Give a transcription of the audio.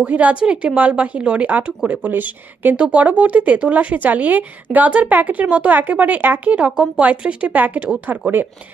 বহিরাজ্যের একটি মালবাহী লরি আটক করে পুলিশ। কিন্তু পরবর্তীতে তল্লাশি চালিয়ে গাঁজার প্যাকেটের মতো একেবারে একই রকম 35টি প্যাকেট উদ্ধার করে।